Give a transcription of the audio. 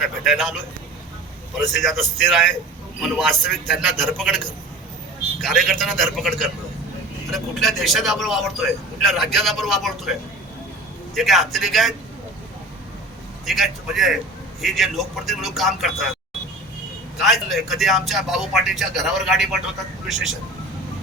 भेटायला आलोय. परिस्थिती आता स्थिर आहे, पण वास्तविक त्यांना धरपकड करणं, कार्यकर्त्यांना धरपकड करणं, अरे कुठल्या देशात आपण वावरतोय, कुठल्या राज्यात आपण वापरतोय? ते काय अतिरेक आहेत? ते काय म्हणजे हे जे लोकप्रतिनिधी म्हणून काम करतात, काय झालंय? कधी आमच्या बाबू पाटीलच्या घरावर गाडी पाठवतात पोलीस स्टेशन.